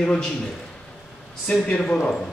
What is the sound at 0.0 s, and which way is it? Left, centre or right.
Speech, centre.